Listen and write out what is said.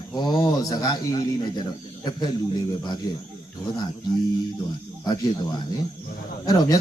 ဟောစကားအေးလေးနဲ့ကြတော့တစ်ဖက်လူလေးပဲဘာဖြစ်ဒေါသပြေးသွားဘာဖြစ်သွားလဲ။အဲ့တော့မြတ်